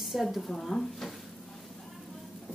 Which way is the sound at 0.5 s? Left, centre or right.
Centre.